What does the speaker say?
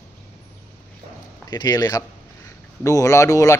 เท่ๆเลยครับ ดูรอดูรอ